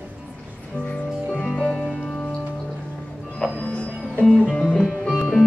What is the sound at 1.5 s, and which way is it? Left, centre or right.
Music, centre.